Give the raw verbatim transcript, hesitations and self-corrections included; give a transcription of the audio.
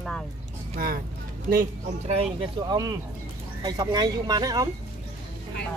បាទនេះអ៊ំជ្រៃវាសួរអ៊ំហើយសប្ងៃយូរបានទេអ៊ំ?